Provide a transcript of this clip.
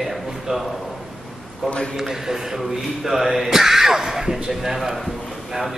Appunto come viene costruito e accennava appunto Claudio.